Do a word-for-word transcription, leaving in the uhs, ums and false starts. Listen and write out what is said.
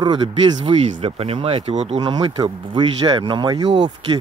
Без выезда, понимаете? Вот мы-то выезжаем на маевки.